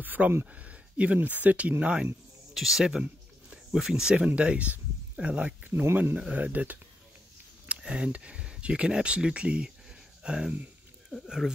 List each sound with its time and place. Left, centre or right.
0.0 s speech: right
0.5 s speech: right
2.5 s speech: centre
4.4 s speech: right
5.4 s speech: right
7.6 s speech: right